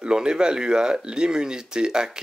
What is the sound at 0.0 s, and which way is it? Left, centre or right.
Speech, right.